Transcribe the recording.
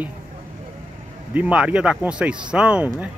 De Maria da Conceição, né?